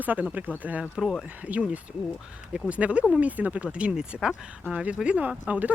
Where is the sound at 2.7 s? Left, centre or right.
Right.